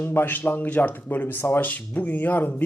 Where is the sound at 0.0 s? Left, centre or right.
Left.